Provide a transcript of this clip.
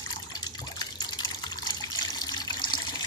(no speech)